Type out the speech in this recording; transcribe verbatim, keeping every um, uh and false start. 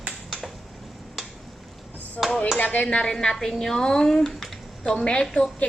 So, ilagay na rin natin yung tomato.